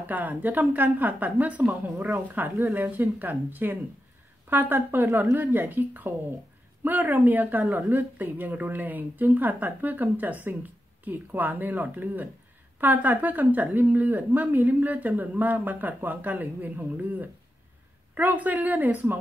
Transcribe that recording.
การจะทำการผ่าตัดเมื่อสมองของเราขาดเลือดแล้วเช่นกัน เช่น ผ่าตัดเปิดหลอดเลือดใหญ่ที่คอ เมื่อเรามีอาการหลอดเลือดตีบอย่างรุนแรง จึงผ่าตัดเพื่อกำจัดสิ่งกีดขวางในหลอดเลือด ผ่าตัดเพื่อกำจัดลิ่มเลือด เมื่อมีลิ่มเลือดจำนวนมากมาขัดขวางการไหลเวียนของเลือด โรคเส้นเลือดในสมอง